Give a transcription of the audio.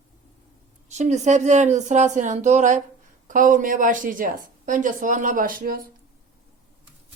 Şimdi sebzelerimizi sırasıyla doğrayıp kavurmaya başlayacağız. Önce soğanla başlıyoruz.